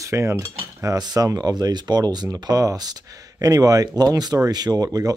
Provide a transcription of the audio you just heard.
Found some of these bottles in the past. Anyway, long story short, we got